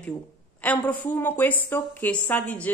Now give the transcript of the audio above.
Più. È un profumo questo che sa di